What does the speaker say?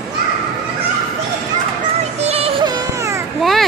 Why?